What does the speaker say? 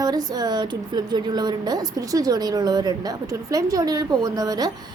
അവർ twin flame journey ഉള്ളവരുണ്ട്, spiritual ജേർണിയിലുള്ളവരുണ്ട്. അപ്പോൾ twin flame ജേർണിയിൽ പോകുന്നവർ